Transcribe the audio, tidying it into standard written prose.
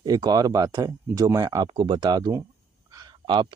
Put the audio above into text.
एक और बात है जो मैं आपको बता दूं, आप।